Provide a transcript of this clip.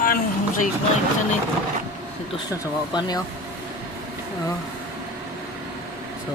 Sa ni. Ito sa mga pa niyo. Oh. So.